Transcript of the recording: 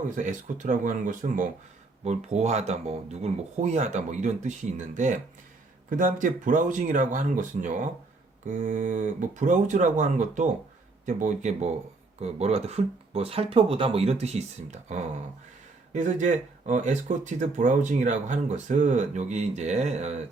그래서 에스코트라고 하는 것은 뭐 뭘 보호하다, 뭐 누굴 뭐 호위하다, 뭐 이런 뜻이 있는데 그 다음 이제 browsing이라고 하는 것은요. 그 뭐 browse라고 하는 것도 이제 뭐 이게 뭐 그 뭐라 갖다 뭐 살펴보다 뭐 이런 뜻이 있습니다. 그래서 이제 escorted browsing이라고 하는 것은 여기 이제